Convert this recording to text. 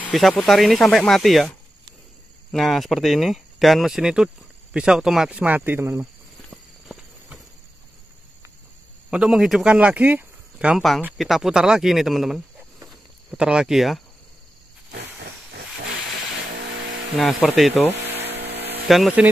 Bisa putar ini sampai mati ya. Nah, seperti ini. Dan mesin itu bisa otomatis mati teman-teman. Untuk menghidupkan lagi gampang, kita putar lagi ini teman-teman. Putar lagi ya. Nah, seperti itu. Dan mesin